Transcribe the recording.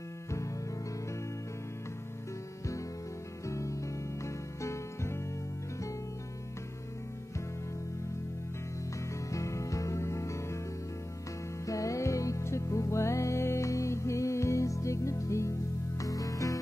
They took away his dignity.